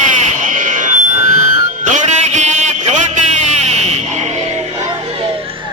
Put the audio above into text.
दौड़ेगी Bhiwandi.